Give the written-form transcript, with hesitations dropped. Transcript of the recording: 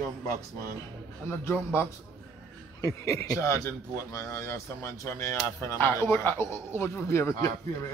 Jump box, man. And a jump box. Charging port, man. You have some man show me a friend of mine. How much you pay me? Pay me.